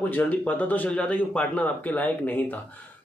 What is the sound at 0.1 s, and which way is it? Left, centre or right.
Speech, left.